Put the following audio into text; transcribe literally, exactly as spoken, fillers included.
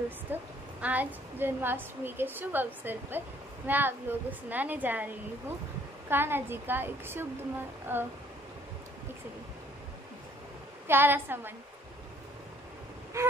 दोस्तों, आज जन्माष्टमी के शुभ अवसर पर मैं आप लोगों को सुनाने जा रही हूँ कान्हा जी का एक शुभ एक सेकंड प्यारा सा मन।